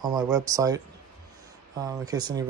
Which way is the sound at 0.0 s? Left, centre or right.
Centre.